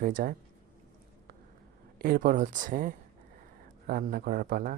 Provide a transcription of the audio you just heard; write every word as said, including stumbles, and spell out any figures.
হয়ে যায়। এরপর হচ্ছে রান্না করার পালা।